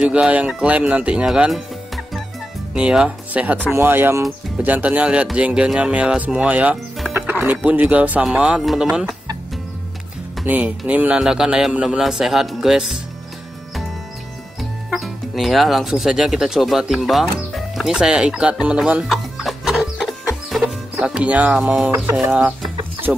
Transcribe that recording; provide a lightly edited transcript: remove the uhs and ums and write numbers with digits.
Juga yang klaim nantinya kan. Nih ya, sehat semua ayam pejantannya, lihat jenggelnya merah semua ya. Ini pun juga sama teman-teman. Nih, ini menandakan ayam benar-benar sehat guys. Nih ya, langsung saja kita coba timbang. Ini saya ikat teman-teman. Kakinya mau saya coba.